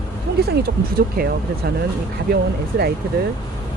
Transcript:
통기성이 조금 부족해요. 그래서 저는 이 가벼운 에스라이트를